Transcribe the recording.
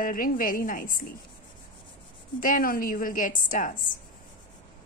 Coloring very nicely. Then only you will get stars.